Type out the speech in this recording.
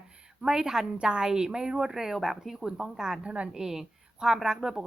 ไม่ทันใจไม่รวดเร็วแบบที่คุณต้องการเท่านั้นเอง ความรักโดยปก